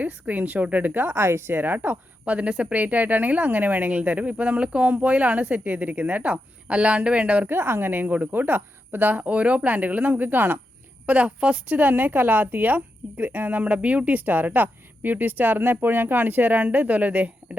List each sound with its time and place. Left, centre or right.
0.0 s a woman's voice: right
2.5 s speech: centre
2.7 s a woman's voice: right
7.4 s a woman's voice: right
11.0 s a woman's voice: right